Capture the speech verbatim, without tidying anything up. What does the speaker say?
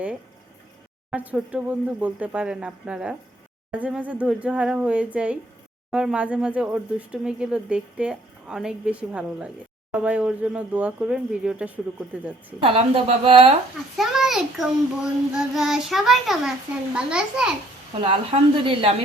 আমার ছোট্ট বন্ধু বলতে পারেন আপনারা। মাঝে মাঝে ধৈর্য হারা হয়ে যাই, আবার মাঝে মাঝে ওর দুষ্টুমিগুলো দেখতে অনেক বেশি ভালো লাগে। সবাই ওর জন্য দোয়া করবেন। ভিডিওটা শুরু করতে যাচ্ছি। সালাম দাও বাবা। আসসালামু আলাইকুম বন্ধুরা, সবাই কেমন আছেন? ভালো আছেন? বলো আলহামদুলিল্লাহ আমি।